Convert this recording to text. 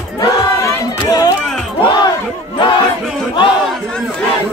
9, 1, 9, 0, 6.